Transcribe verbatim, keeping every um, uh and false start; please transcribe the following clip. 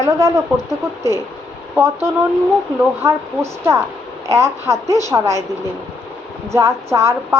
গেল গেল করতে করতে পতনোন্মুখ লোহার পোস্টটা এক হাতে সরায় দিলেন, যা চার।